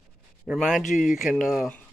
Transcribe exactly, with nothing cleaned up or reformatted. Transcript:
Remind you, you can uh,